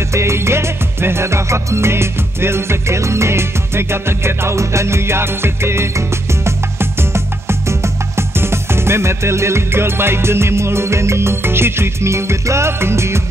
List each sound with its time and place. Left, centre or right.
0.1 s music: right